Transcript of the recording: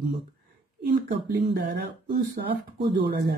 इन coupling द्वारा उन shaft को जोड़ा जाता।